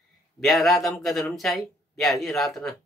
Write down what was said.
ब्याह रात हम गदनम छाई, ब्याह रात ना।